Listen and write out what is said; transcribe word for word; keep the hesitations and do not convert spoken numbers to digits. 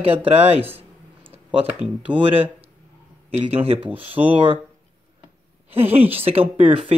Aqui atrás. Falta pintura. Ele tem um repulsor. Gente, isso aqui é um perfeito.